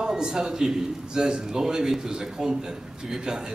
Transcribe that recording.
Of SideTV, there is no limit to the content you can.